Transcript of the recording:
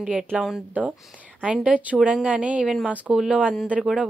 ఎట్లా ఉందో. అండ్ చూడంగానే ఈవెన్ మా స్కూల్లో అందరూ కూడా.